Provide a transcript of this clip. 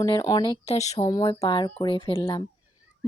অনেকটা সময় পার করে ফেললাম।